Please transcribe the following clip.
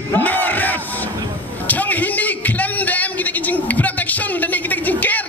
No rest. Chong heini khlem da em kita ki jing protection, lane kita ki jingker